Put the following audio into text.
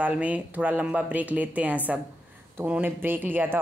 साल में थोड़ा लंबा ब्रेक लेते हैं सब, तो उन्होंने ब्रेक लिया था।